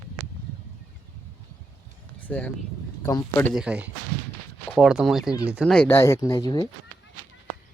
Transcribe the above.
Same complete દેખાય. ખોળ તો અહીંથી લીધું ને ડાયરેક્ટ ને જોયું.